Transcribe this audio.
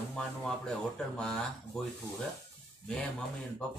જમવાનું આપણે હોટલમાં ગોઠવું છે. મેં, મમ્મી અને પપ્પા.